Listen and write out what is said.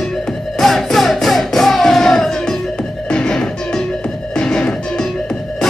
Hexen sind tot!